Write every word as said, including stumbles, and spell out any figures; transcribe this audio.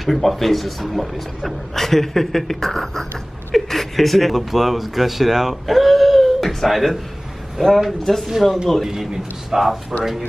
Look at my face, just look at my face before. The blood was gushing out. Excited? Uh, just, you know, a little. You need me to stop for any